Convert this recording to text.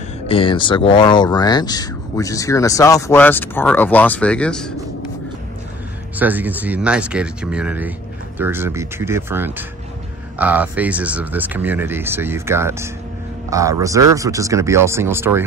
In Saguaro Ranch, which is here in the southwest part of Las Vegas. So as you can see, nice gated community. There's going to be two different phases of this community. So you've got reserves, which is going to be all single story.